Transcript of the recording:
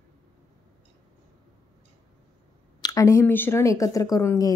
आणि हे मिश्रण एकत्र करून घ्यायचं.